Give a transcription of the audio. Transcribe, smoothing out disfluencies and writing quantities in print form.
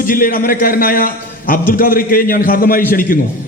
ജില്ലയുടെ അമരക്കാരനായ അബ്ദുൽ ഖാദർ ഞാൻ ഹാർദമായി ക്ഷണിക്കുന്നു.